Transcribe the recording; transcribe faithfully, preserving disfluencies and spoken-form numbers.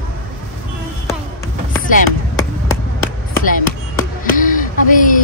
Slam slam. अबे।